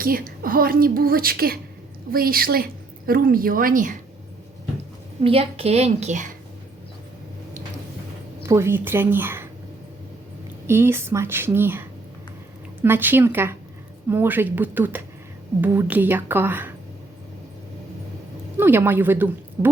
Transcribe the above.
Які гарні булочки вийшли, рум'яні, м'якенькі, повітряні і смачні. Начинка може бути тут будь-яка. Ну, я маю в виду.